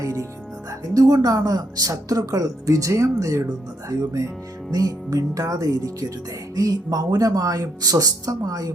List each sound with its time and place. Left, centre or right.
0.0 s music: right
0.9 s speech: right